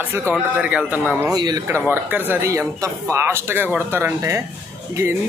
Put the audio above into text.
Parcel counter దగ్గరికి వెళ్తున్నాము. వీళ్ళు ఇక్కడ వర్కర్స్ అది ఎంత ఫాస్ట్గా కొడతారంటే ఇంక.